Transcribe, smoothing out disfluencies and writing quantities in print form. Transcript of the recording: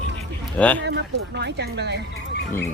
เห็นไหม ทำไมมาปลูกน้อยจังเลย